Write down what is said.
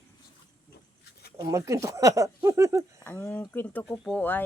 Magkwento ka. Ang kwento ko po ay